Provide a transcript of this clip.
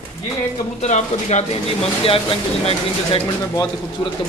ये एक कबूतर आपको दिखाते हैं जी, monthly high flying pigeon magazine के सेगमेंट में बहुत ही खूबसूरत।